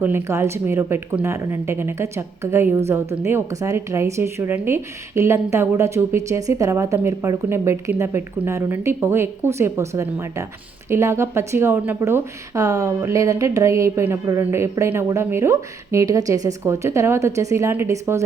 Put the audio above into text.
కాల్చి మీరు పెట్టుకున్నారు అంటే కనుక చక్కగా యూజ్ అవుతుంది. ఒకసారి ట్రై చేసి చూడండి. ఇల్లంతా కూడా చూపించేసి తర్వాత మీరు పడుకునే బెడ్ కింద పెట్టుకున్నారు అంటే పొగ ఎక్కువసేపు వస్తుంది అనమాట. ఇలాగ పచ్చిగా ఉన్నప్పుడు లేదంటే డ్రై అయిపోయినప్పుడు రెండు ఎప్పుడైనా కూడా మీరు నీట్గా చేసేసుకోవచ్చు. తర్వాత వచ్చేసి ఇలాంటి డిస్పోజల్.